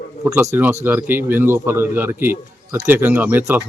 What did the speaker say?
పుట్ల శ్రీనివాస్ గారికి, వేణుగోపాల్ రెడ్డి గారికి ప్రత్యేకంగా మేత్రా.